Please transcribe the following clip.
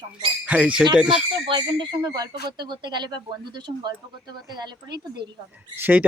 সম্ভব? হ্যাঁ, সেইটাই তো। একমাত্র বয়ফ্রেন্ডের সঙ্গে গল্প করতে করতে গেলে বা বন্ধুদের সঙ্গে গল্প করতে করতে গেলে পরেই তো দেরি হবে। সেইটা।